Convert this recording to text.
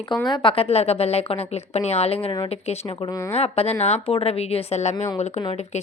பண்ணிக்கோங்க. பக்கத்தில் இருக்க பெல் ஐக்கானை கிளிக் பண்ணி ஆளுங்கிற நோட்டிஃபிகேஷனை கொடுங்க. அப்போ தான் நான் போடுற வீடியோஸ் எல்லாமே உங்களுக்கு நோட்டிஃபிகேஷன்.